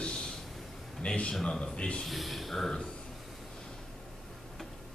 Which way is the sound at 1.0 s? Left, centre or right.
Left.